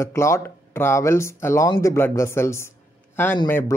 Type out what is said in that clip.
The clot travels along the blood vessels and may